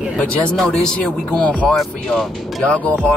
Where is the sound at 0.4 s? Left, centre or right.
Centre.